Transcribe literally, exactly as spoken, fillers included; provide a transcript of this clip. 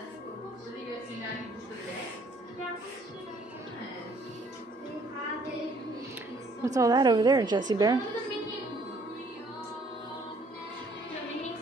What's all that over there, Jesse Bear?